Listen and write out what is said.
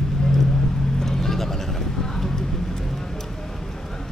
Kita panerkan.